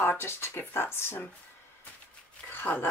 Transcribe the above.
Just to give that some colour.